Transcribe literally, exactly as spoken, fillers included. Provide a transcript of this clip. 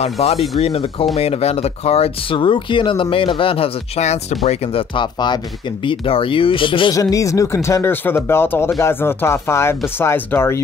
On Bobby Green in the co-main event of the card. Tsarukyan in the main event has a chance to break into the top five if he can beat Dariush. The division needs new contenders for the belt. All the guys in the top five besides Dariush.